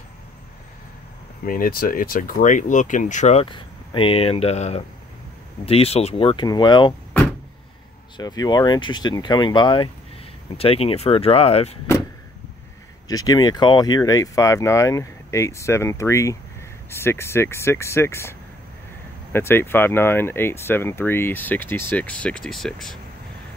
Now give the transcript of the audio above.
I mean, it's a great looking truck, and diesel's working well. So if you are interested in coming by and taking it for a drive, just give me a call here at 859-873-6666. That's 859-873-6666.